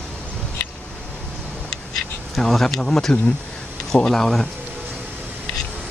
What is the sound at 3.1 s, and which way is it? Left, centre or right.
Speech, centre.